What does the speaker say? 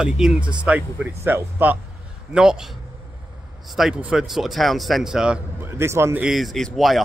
Into Stapleford itself, but not Stapleford sort of town centre. This one is way up.